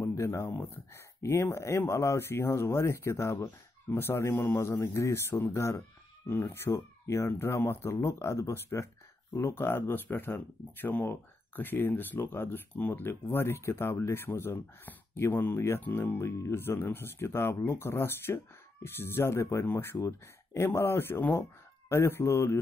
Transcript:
دِنہٕ آمُت۔ اَمہِ علاوٕ چھِ یِہٕنٛز واریاہ کِتابہٕ، مِثال یِمن منٛز گرٛیٖسۍ سُنٛد گرٕ چھُ یا ڈرامہ تہٕ لُکہٕ ادبس پٮ۪ٹھ چھِ یِمو کٔشیٖرِ ہٕنٛدِس لُکہٕ ادبس مُتعلِق واریاہ کِتابہٕ لیٚچھمٕژ۔ یُس زَن أمۍ سٕنٛز کِتاب لُکہٕ رَس چھِ، یہِ چھِ زیادَے پَہَن مشہوٗر۔ اَمہِ علاوٕ چھُ یِمو الف لول یُس۔